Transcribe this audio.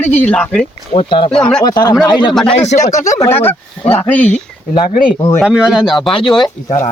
લાકડી. ઓ તારા હમણાં ઓ તારા ભાઈ બટાકા ચેક કરશો, બટાકા લાકડી. લાકડી. તમે મને ભાળજો હવે. ઈ તારા.